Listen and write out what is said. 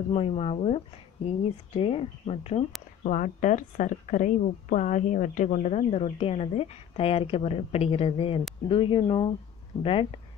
கோதுமை மாவு, ஈஸ்ட்டு மற்றும் வாட்டர், சர்க்கரை, உப்பு ஆகியவற்றை கொண்டு தான் இந்த ரொட்டியானது தயாரிக்கப்படுகிறது. Do you know bread?